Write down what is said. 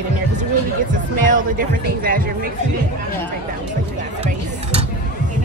In there because you really get to smell the different things as you're mixing it. Yeah. Take that one so you got space.